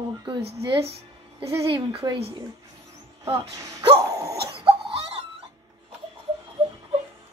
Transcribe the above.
Goes this. This is even crazier. Oh.